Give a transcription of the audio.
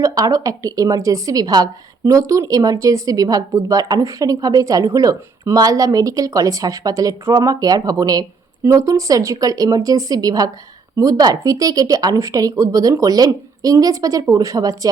আরও একটি এমার্জেন্সি বিভাগ। নতুন এমার্জেন্সি বিভাগ বুধবার আনুষ্ঠানিকভাবে চালু হলো মালদা মেডিকেল কলেজ হাসপাতালের ট্রমা কেয়ার ভবনে। নতুন সার্জিক্যাল এমার্জেন্সি বিভাগ বুধবার ফিতে কেটে আনুষ্ঠানিক উদ্বোধন করলেন ইংরেজবাজার পৌরসভার।